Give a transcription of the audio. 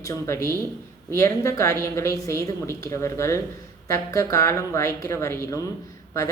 உயர்ந்த காரியங்களை செய்து முடிக்கிறவர்கள் தக்க காலம் வாய்க்கிற வரையிலும்.